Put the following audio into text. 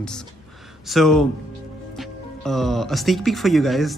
So a sneak peek for you guys.